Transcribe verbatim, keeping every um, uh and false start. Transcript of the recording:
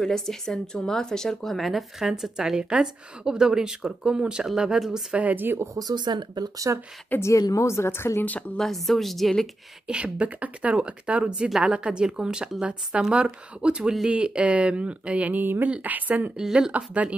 على استحسان نتوما فشاركوها معنا في خانه التعليقات، وبدوري نشكركم. وان شاء الله بهذه الوصفة هذه وخصوصا بالقشر ديال الموز غتخلي ان شاء الله الزوج ديالك يحبك أكثر وأكثر، وتزيد العلاقة ديالكم ان شاء الله تستمر وتولي يعني من الأحسن للأفضل.